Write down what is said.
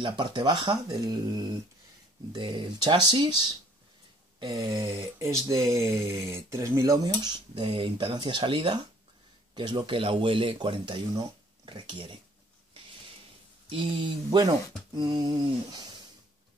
La parte baja del chasis es de 3000 ohmios de impedancia salida, que es lo que la UL41 requiere. Y bueno,